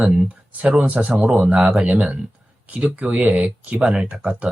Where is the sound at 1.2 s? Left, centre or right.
Centre.